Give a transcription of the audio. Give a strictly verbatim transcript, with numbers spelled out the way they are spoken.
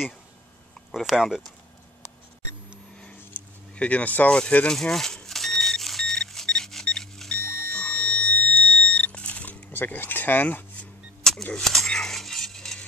Would have found it. Okay, getting a solid hit in here. It's like a ten.